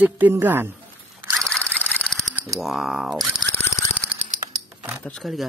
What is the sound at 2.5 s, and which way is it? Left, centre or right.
Speech, centre.